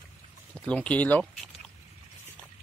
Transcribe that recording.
3 kilo.